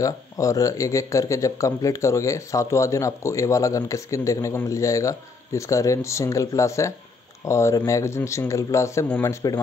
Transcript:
और एक एक करके जब कंप्लीट करोगे सातवां दिन आपको ये वाला गन के स्किन देखने को मिल जाएगा, जिसका range single plus है और magazine single plus है, मूवमेंट स्पीड।